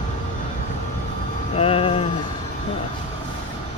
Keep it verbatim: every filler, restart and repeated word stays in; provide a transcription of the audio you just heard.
Uh,